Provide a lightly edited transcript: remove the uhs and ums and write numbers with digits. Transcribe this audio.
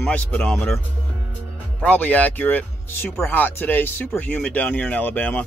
My speedometer, probably accurate. Super hot today, super humid down here in Alabama.